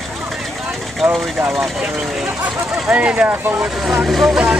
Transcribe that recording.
Oh, we got a lot of. I ain't for.